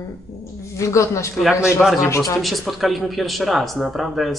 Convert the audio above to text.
Wilgotność powietrza. Jak najbardziej, bo z tym się spotkaliśmy pierwszy raz. Naprawdę.